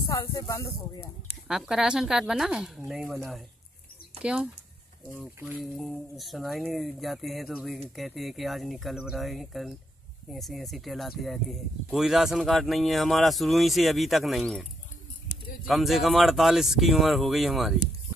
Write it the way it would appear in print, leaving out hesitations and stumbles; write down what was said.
साल से बंद हो गया। आपका राशन कार्ड बना है? नहीं बना है। क्यों? कोई सुनाई नहीं जाती है तो भी कहते हैं कि आज नहीं कल बनाएंगे, कल ऐसी ऐसी टहलाती जाती है। कोई राशन कार्ड नहीं है हमारा, शुरू ही से अभी तक नहीं है। कम से कम 48 की उम्र हो गई हमारी।